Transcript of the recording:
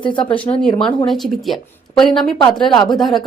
प्रश्न निर्माण होण्याची भीती आहे. परिणामी पात्र लाभधारक.